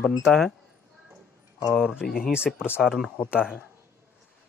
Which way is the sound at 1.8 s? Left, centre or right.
Centre.